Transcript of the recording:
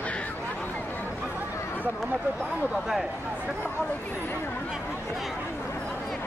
你妈妈这打我咋子？这打了。